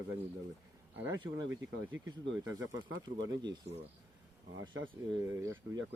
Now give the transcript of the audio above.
Показання дали. А раніше вона витікала тільки сюди, та запасна труба не дійствувала. А зараз, я ж кажу, якось.